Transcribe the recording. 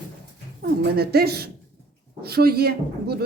А в мене теж що є, буду.